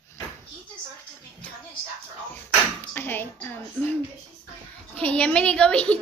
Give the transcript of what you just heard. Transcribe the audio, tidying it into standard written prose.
He deserved to be punished after all the damage. Okay, yeah, I'm gonna go eat.